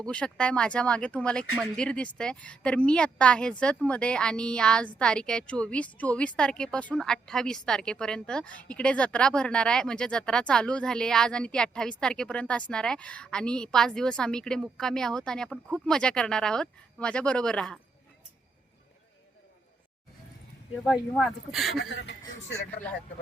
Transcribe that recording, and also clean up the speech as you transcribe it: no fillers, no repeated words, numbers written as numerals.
बघू शकताय, माझ्या मागे तुम्हाला एक मंदिर दिसतंय. तर मी आत्ता आहे जतमध्ये आणि आज तारीख आहे 24. 24 तारखेपासून 28 तारखेपर्यंत इकडे जत्रा भरणार आहे. म्हणजे जत्रा चालू झाली आहे आज आणि ती 28 तारखेपर्यंत असणार आहे. आणि 5 दिवस आम्ही इकडे मुक्कामी आहोत आणि आपण खूप मजा करणार आहोत. माझ्याबरोबर राहा. बाई, माझं कुठे?